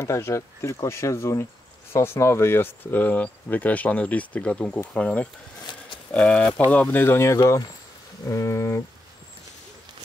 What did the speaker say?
Pamiętaj, że tylko siedzuń sosnowy jest wykreślony z listy gatunków chronionych. Podobny do niego.